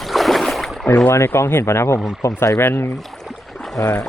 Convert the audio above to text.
ไม่รู้ว่าในกล้องเห็นป่ะนะผมใส่แว่น